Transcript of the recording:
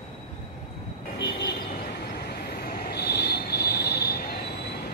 (no speech)